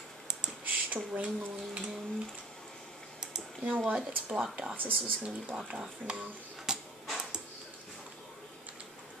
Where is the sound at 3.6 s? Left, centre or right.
Right.